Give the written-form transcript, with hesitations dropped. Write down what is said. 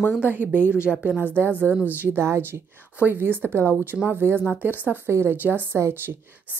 Amanda Ribeiro, de apenas 10 anos de idade, foi vista pela última vez na terça-feira, dia 7,